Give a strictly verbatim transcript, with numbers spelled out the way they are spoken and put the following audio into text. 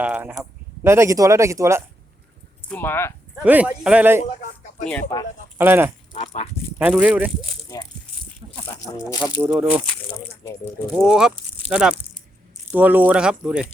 นะครับ ได้ได้กี่ตัวแล้วได้กี่ตัวแล้ว ขึ้นมา เฮ้ยอะไรอะไร นี่ไงปลา อะไรน่ะ ปลาปลา ไหนดูดิดูดิ เนี่ย โอ้โหครับดูดูดู เนี่ยดูดู โอ้โหครับระดับตัวโลนะครับดูดิ